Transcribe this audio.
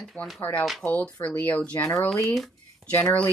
One card out cold for Leo generally. Generally.